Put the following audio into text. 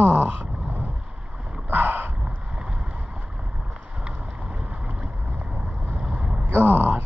God.